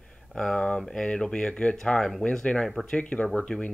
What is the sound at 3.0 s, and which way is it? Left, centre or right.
Speech, left.